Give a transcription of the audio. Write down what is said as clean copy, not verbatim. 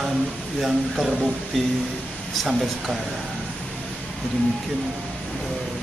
Yang terbukti sampai sekarang. Jadi mungkin.